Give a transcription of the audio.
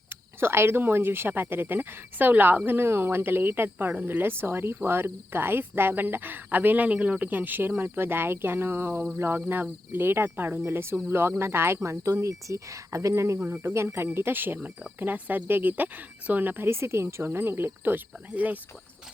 So ಐಡ್ದು ಒಂಜಿ ವಿಷಯ ಪಾತೆರೈತೇನೆ. So ವ್ಲಾಗ್ನು ಒಂತ ಲೇಟ್ ಆದ್ ಪಾಡೊಂದುಲ್ಲೆ, sorry for guys. ದಾಯ ಪಂಡ ಅವೆಲ್ಲ ನಿಗಲ್ನೊಟ್ಟಿಗೆ ಯಾನ್ ಶೇರ್ ಮಲ್ಪ ದಾಯೆಗ್ ಯಾನ್ ವ್ಲಾಗ್ನ ಲೇಟ್ ಆದ್ ಪಾಡೊಂದುಲ್ಲೆ. ಸೊ ವ್ಲಾಗ್ನ ದಾಯೆಗ್ ಮಂತೊಂದಿಜ್ಜಿ ಅವೆಲ್ಲ ನಿಗಲ್ನೊಟ್ಟಿಗೆ ಯಾನ್ ಖಂಡಿತ ಶೇರ್ ಮಲ್ಪೆ, ಓಕೆನಾ? ಸದ್ಯಗೀತೆ ಸೊ ನನ್ನ ಪರಿಸ್ಥಿತಿ ಎಂಚ ಉಂಡು ನಿಗ್ಲಿಗೆ ತೋಜ್ಪವೆ. Let's go.